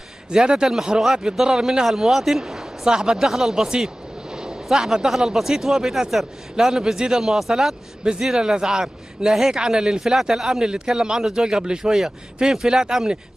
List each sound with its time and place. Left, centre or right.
0.3 s a man's voice: centre
8.0 s a man's voice: centre